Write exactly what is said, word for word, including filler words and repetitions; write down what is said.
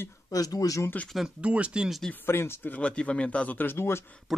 As duas juntas, portanto, duas tins diferentes relativamente às outras duas.